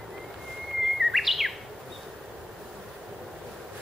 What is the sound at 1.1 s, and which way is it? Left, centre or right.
Chirp, centre.